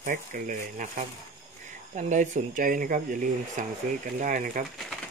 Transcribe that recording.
แพ็คกันเลยนะครับ ท่านใดสนใจนะครับ อย่าลืมสั่งซื้อกันได้นะครับ